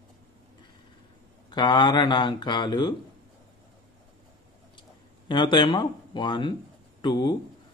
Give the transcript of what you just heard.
కారణాంకాలు ఏమవుతాయమ్మా? 1 2.